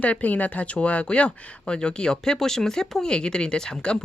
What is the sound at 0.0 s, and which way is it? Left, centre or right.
Speech, left.